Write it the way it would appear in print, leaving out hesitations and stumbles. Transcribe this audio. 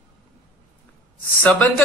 સંબંધ.